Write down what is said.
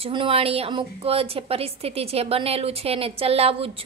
જૂનવાણી અમુક જે પરિસ્થિતિ જે બનેલું છે એને ચલાવવું જ.